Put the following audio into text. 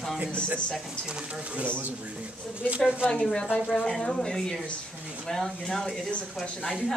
Phone is second to birthdays. But I wasn't reading it. So do we start calling you Rabbi Brown now? And New Year's for me. Well, you know, it is a question. I do have.